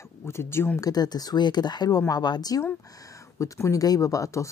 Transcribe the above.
وتديهم كده تسوية كده حلوة مع بعضيهم، وتكوني جايبة بقى طاسة.